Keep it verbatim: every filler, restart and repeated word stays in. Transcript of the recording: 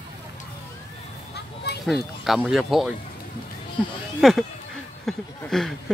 Cả một hiệp hội.